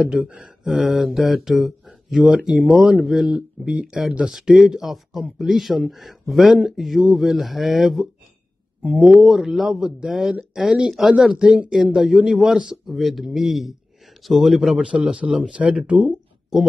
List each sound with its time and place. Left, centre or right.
0.0 s speech: centre
2.3 s speech: centre
3.1 s speech: centre
3.3 s speech: right
4.3 s speech: centre
11.7 s speech: centre
14.8 s speech: right
16.5 s speech: centre